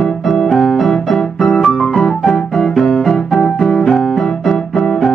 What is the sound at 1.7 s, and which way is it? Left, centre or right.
Music, centre.